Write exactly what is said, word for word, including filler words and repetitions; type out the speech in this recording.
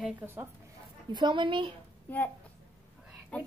Take us off. You filming me? Yeah. Okay.